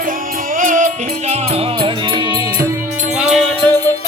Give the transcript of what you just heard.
ભીરાણી. Vaanam.